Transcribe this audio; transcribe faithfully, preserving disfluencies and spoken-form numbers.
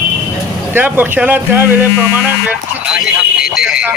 त्या पक्षाला त्या वेळेप्रमाणे. ना ही हम नेते हैं.